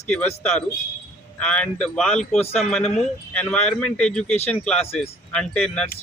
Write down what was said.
వస్తారు. అండ్ వాళ్ళ కోసం మనము environment education classes అంటే నర్సరీ.